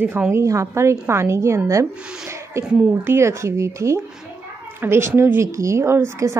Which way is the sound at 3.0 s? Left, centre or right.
Right.